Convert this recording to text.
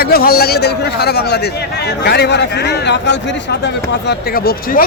ভালো লাগলে দেখে শুনে সারা বাংলাদেশ গাড়ি ভাড়া ফ্রি, রাখাল ফ্রি, সাথে আমি 5000 টাকা বকশিস।